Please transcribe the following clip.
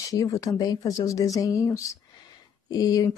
Também fazer os desenhinhos. E o